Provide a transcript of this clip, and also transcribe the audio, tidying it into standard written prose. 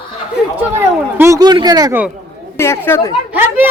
ফুকুনকে দেখো একসাথে। হ্যাপি।